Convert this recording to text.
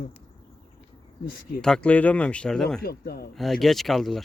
Miski. Taklaya dönmemişler değil mi? Yok yok daha. He, geç kaldılar.